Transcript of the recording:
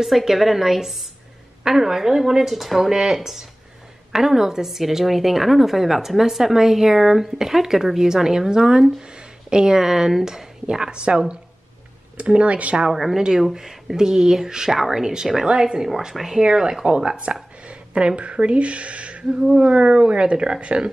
Just like give it a nice, I don't know, I really wanted to tone it. I don't know if this is gonna do anything. I don't know if I'm about to mess up my hair. It had good reviews on Amazon. And yeah, so I'm gonna like shower. I'm gonna do the shower. I need to shave my legs. I need to wash my hair, like all of that stuff. And I'm pretty sure where are the directions?